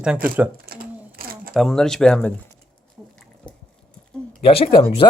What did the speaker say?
Gerçekten kötü. Ben bunları hiç beğenmedim. Gerçekten mi? Güzel.